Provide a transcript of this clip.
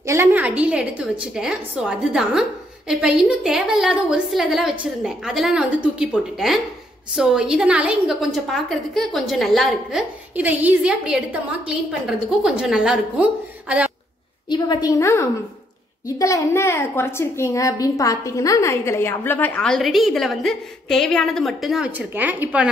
எல்லாமே அடியில் எடுத்து வச்சுட்டேன். ஸோ அதுதான் இப்போ இன்னும் தேவையில்லாத ஒரு சில இதெல்லாம் வச்சுருந்தேன், அதெல்லாம் நான் வந்து தூக்கி போட்டுட்டேன். ஸோ இதனால இங்கே கொஞ்சம் பார்க்கறதுக்கு கொஞ்சம் நல்லா இருக்கு. இதை ஈஸியாக அப்படி எடுத்தோமா க்ளீன் பண்ணுறதுக்கும் கொஞ்சம் நல்லா இருக்கும். அதான் இப்போ பார்த்தீங்கன்னா இதில் என்ன குறைச்சிருக்கீங்க அப்படின்னு பார்த்தீங்கன்னா, நான் இதில் அவ்வளோவா ஆல்ரெடி இதில் வந்து தேவையானது மட்டும்தான் வச்சுருக்கேன். இப்போ.